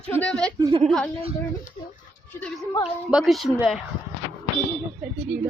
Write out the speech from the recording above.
Çalıyor ve karnını doyurmak istiyor. Şu da bizim mahallenin. Bakın şimdi.